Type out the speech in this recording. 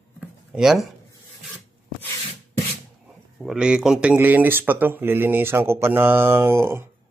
Ayan. Bali, konting linis pa to. Lilinisan ko pa ng